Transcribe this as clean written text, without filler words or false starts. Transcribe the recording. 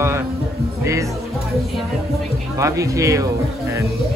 This barbecue and.